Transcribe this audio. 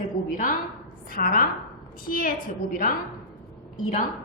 제곱이랑 4랑 t의 제곱이랑 2랑.